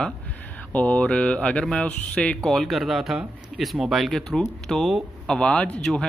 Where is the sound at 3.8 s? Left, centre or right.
Centre.